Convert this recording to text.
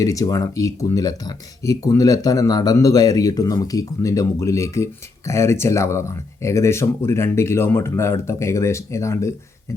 വേണം ഈ കുന്നിലെത്താൻ. ഈ കുന്നിലെത്താൻ നടന്നു കയറിയിട്ടും നമുക്ക് ഈ കുന്നിന്റെ മുകളിലേക്ക് കയറി ചെല്ലാവുന്നതാണ്. ഏകദേശം ഒരു 2 കിലോമീറ്ററിന്റെ അടുത്തൊക്കെ ഏകദേശം ഏതാണ്ട്.